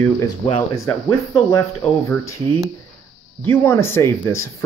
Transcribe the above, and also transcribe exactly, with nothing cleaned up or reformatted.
As well is that with the leftover tea, you want to save this.